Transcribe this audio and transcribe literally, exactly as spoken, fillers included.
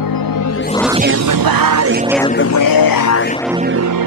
Everybody, everywhere.